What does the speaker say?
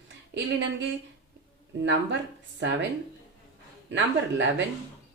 ಇಲ್ಲಿ ನನಗೆ number 7, number 11.